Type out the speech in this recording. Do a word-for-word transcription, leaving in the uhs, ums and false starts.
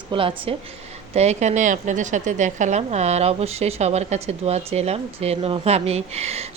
School আছে। তাই এখানে আপনাদের সাথে দেখালাম। আর অবশ্যই সবার কাছে দোয়া চেলাম যেন আমি।